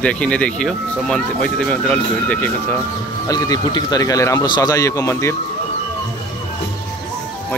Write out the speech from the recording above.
देखिने देखियो। सो मन्दिर मैतीदेवी मन्दिर अलिक भिड देखिएको छ। अलिकति बुटिक तरिकाले राम्रो सजाइएको मन्दिर।